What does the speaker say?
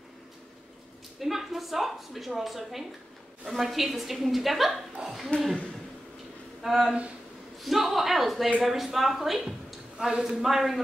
They match my socks, which are also pink. And my teeth are sticking together. Not what else, they are very sparkly. I was admiring them.